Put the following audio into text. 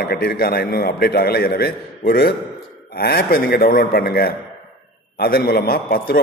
கட்டியிருக்கு, ஆனால் இன்னும் அப்டேட் ஆகலை. எனவே ஒரு ஆப்பை நீங்கள் டவுன்லோட் பண்ணுங்கள். அதன் மூலமாக 10 ரூபா.